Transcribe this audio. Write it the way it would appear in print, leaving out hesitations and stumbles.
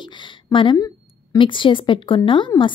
మనం మిక్స్ చేసి పెట్టుకున్న.